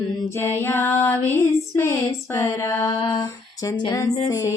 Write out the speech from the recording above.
Jaya Visweswara. Chandrasekhara.